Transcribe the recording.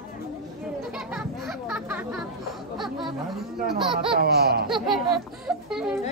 何したのあなたは。